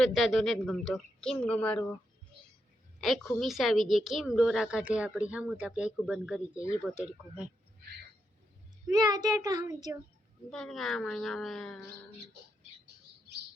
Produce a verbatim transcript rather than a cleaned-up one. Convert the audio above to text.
દાદો નથી ગમતો, કેમ ગમાડવો? આખું મિસાવી દે, કેમ ડોરા કાઢે આપણી સામું તો આપણે આખું બંધ કરી દે, એ બહુ તરીકો હે. મેં અત્યારે કહું છું.